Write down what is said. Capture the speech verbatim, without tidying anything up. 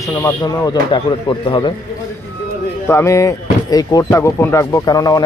মাধ্যমে ওজনটা অ্যাকুরেট করতে হবে। তো আমি এই কোডটা গোপন রাখবো, কেননা অনেক।